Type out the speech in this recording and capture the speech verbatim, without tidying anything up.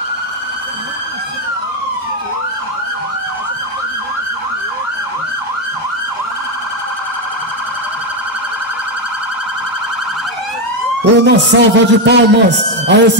Uma salva de palmas a esse